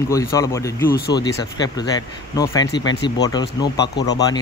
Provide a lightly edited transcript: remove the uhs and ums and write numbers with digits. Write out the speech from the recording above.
Goes, it's all about the juice, so they subscribe to that. No fancy fancy bottles, no Paco Rabanne.